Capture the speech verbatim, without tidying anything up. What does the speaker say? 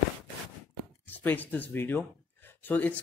stretch this video. So it's